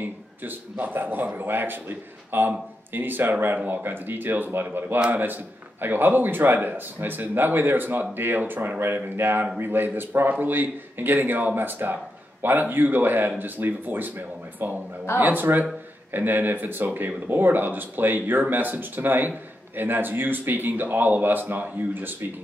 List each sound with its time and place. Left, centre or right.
0.0 s a man's voice: right